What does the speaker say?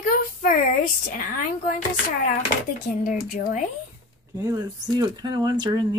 Go first, and I'm going to start off with the Kinder Joy. Okay, let's see what kind of ones are in